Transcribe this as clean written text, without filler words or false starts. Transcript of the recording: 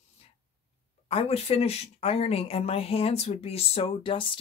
I would finish ironing and my hands would be so dusty.